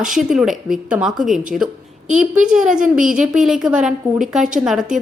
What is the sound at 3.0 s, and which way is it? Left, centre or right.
Speech, right.